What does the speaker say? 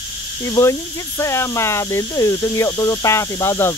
Thì với những chiếc xe mà đến từ thương hiệu Toyota thì bao giờ